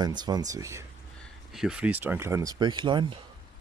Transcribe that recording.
21. Hier fließt ein kleines Bächlein.